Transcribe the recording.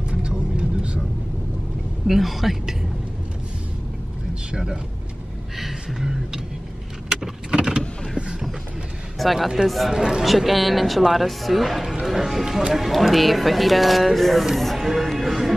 You told me to do something. No, I didn't. Then shut up. So I got this chicken enchilada soup, the fajitas.